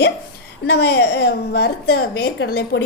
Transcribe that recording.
நம்ம வறுத்த வேர்க்கடலை பொடி.